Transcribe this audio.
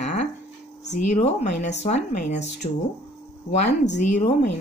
0 -1 -2 1 0.